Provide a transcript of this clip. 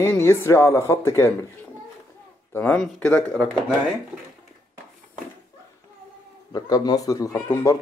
يسري على خط كامل. تمام كده ركبناها اهي، ركبنا وصلة الخرطوم برضو.